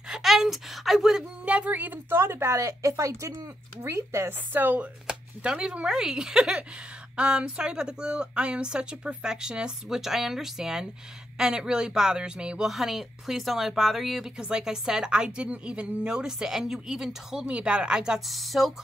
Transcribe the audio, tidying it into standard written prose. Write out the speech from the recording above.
And I would have never even thought about it if I didn't read this. So don't even worry. Sorry about the glue. I am such a perfectionist, which I understand, and it really bothers me. Well, honey, please don't let it bother you because, like I said, I didn't even notice it, and you even told me about it. I got so